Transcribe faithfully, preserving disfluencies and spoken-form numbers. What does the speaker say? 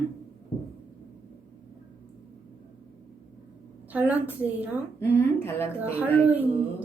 달란트데이랑 음, 달란트 그 데이가 할로윈. 있고.